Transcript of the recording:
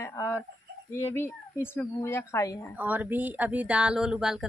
और ये भी इसमें भूजा खाई है। और भी अभी दाल वाल उबाल कर।